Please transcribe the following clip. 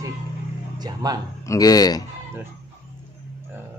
Zaman. Nggih. Terus.